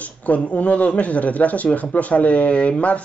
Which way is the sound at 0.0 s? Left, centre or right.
Left.